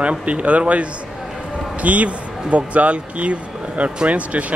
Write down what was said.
Empty. Otherwise, Kiev Vokzal, Kiev train station.